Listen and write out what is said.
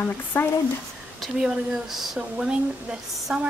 I'm excited to be able to go swimming this summer.